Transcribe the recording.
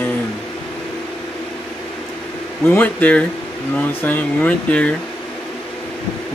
And we went there, you know what I'm saying? We went there.